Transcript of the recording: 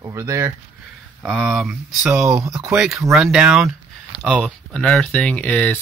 Over there. So a quick rundown. Oh, another thing is